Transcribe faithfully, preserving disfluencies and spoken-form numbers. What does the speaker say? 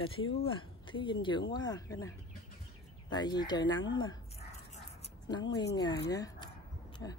Thiếu à, thiếu dinh dưỡng quá à cái nè. Tại vì trời nắng mà, nắng nguyên ngày đó.